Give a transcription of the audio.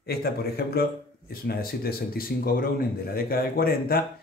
Esta, por ejemplo, es una de 765 Browning de la década del 40.